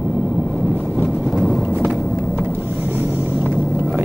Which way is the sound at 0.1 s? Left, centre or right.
Centre.